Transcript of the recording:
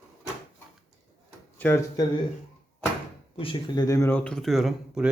Çeltikleri bu şekilde demire oturtuyorum. Buraya.